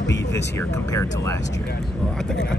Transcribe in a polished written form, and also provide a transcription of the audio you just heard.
Be this year compared to last year? I think.